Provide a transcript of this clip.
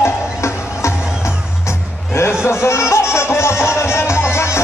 Ese es el 12 corazones del.